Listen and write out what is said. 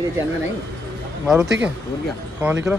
मारुति के? और क्या? कहाँ लिख रहा?